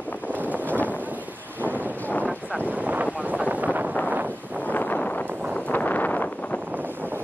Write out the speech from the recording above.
นักสัตว์มอเตอร์ไซค์